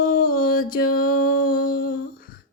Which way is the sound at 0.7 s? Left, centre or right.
Left.